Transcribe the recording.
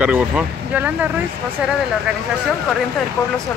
Cargo, por favor. Yolanda Ruiz, vocera de la organización Corriente del Pueblo.